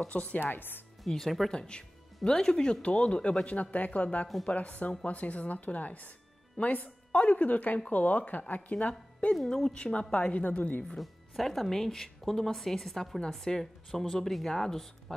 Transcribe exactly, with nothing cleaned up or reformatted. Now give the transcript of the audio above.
Sociais. E isso é importante. Durante o vídeo todo, eu bati na tecla da comparação com as ciências naturais. Mas olha o que Durkheim coloca aqui na penúltima página do livro. Certamente, quando uma ciência está por nascer, somos obrigados para